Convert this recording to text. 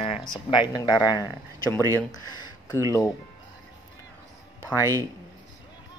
សម្ដែងនិងតារាចម្រៀងគឺលោកផៃ។